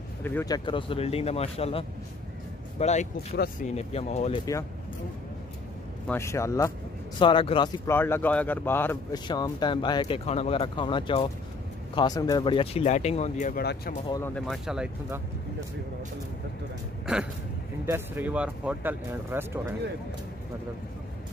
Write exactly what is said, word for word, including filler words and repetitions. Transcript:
Review check करो उस building का, माशाअल्लाह बड़ा ही खूबसूरत सीन है पिया, माहौल है पिया माशाअल्लाह। सारा ग्रासी प्लाट लगा हुआ, अगर बाहर शाम टाइम बाहर के खाना वगैरह खाना चाहो खा सकते हो। बड़ी अच्छी लाइटिंग होंदी है, बड़ा अच्छा माहौल होंदा माशाअल्लाह इत्थों दा। Indus River Hotel and Restaurant मतलब।